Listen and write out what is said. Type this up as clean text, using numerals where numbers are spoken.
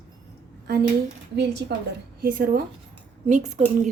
आणि वेलची पावडर हे सर्व मिक्स करून घेऊ.